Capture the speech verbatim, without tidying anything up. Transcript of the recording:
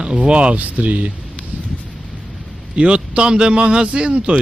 В Австрії. І от там, де магазин той,